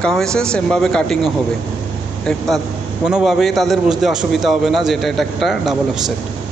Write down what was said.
হয়েছে সেমভাবে কাটিংও হবে। কোনোভাবেই তাদের বুঝতে অসুবিধা হবে না যে এটা একটা ডাবল অফসেট।